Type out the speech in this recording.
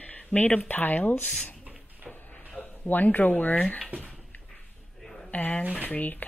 Made of tiles, one drawer, and three.